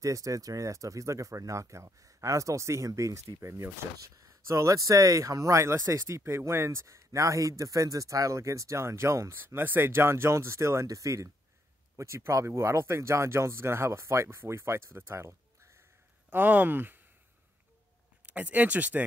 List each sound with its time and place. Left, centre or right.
0.0 s speech: right
16.3 s speech: right
18.2 s speech: centre